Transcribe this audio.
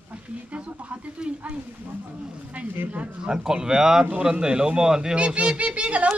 An kawlh ve a, tur an nei lo maw an ti ho chu.